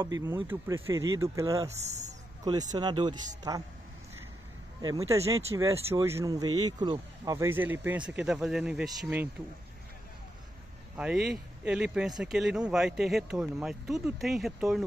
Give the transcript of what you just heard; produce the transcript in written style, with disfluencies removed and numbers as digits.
Muito preferido pelas colecionadores, tá? Muita gente investe hoje num veículo, talvez ele pensa que está fazendo investimento, aí ele pensa que ele não vai ter retorno, mas tudo tem retorno.